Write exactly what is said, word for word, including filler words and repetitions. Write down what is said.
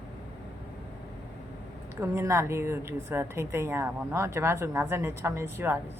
ကိုမျက်နှာလေးကိုလူဆိုတာထိန်းသိမ်းရတာပေါ့နော်ကျမဆိုငါးဆယ့်ခြောက်နှစ်ရှိပါပြီ။